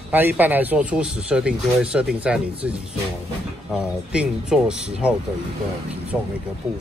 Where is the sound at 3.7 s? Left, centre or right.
Centre.